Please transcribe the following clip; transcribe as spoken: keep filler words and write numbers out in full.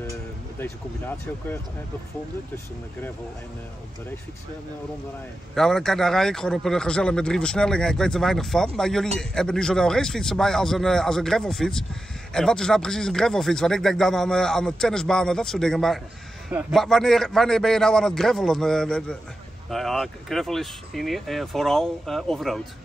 Deze combinatie ook hebben gevonden tussen gravel en op de racefiets rondrijden. Ja, maar dan, kan, daar rij ik gewoon op een Gazelle met drie versnellingen. Ik weet er weinig van. Maar jullie hebben nu zowel racefietsen bij als een, als een gravelfiets. En ja. Wat is nou precies een gravelfiets? Want ik denk dan aan, aan de tennisbaan en dat soort dingen. Maar wanneer, wanneer ben je nou aan het gravelen? Nou ja, gravel is in, eh, vooral uh, off-road.